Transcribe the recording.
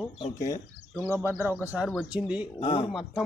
Okay. Tungabhadra ఒకసారి వచ్చింది, ఊరు మొత్తం.